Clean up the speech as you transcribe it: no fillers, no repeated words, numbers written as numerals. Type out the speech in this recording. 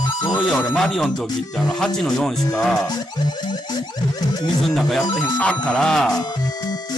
そういや、俺マリオの時って8の4しか、水の中やってへんから。